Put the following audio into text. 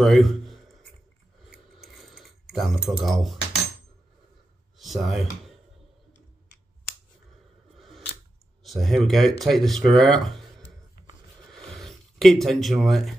Screw down the plughole. So here we go, take the screw out, keep tension on it.